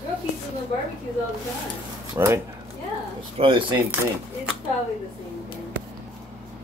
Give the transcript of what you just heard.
Grill pizzas and barbecues all the time. Right? Yeah. It's probably the same thing. It's probably the same thing.